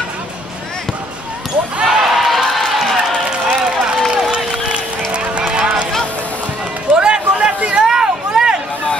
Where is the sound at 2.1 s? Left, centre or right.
Centre.